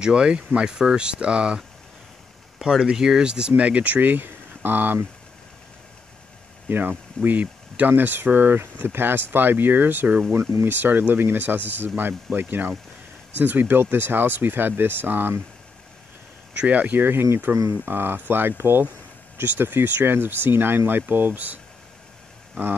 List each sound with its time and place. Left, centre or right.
0.0 s speech: centre
2.7 s speech: centre; by 5.0 s right
6.7 s speech: right
16.5 s speech: right